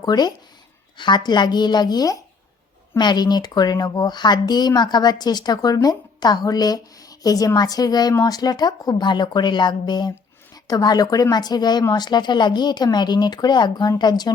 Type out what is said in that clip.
করে হাত লাগিয়ে লাগিয়ে ম্যারিনেট করে নেব। হাত দিয়েই মাখাবার চেষ্টা করবেন, তাহলে এই যে মাছের গায়ে মশলাটা খুব ভালো করে লাগবে। তো ভালো করে মাছের গায়ে মশলাটা লাগিয়ে এটা ম্যারিনেট করে 1 ঘন্টার জন্য।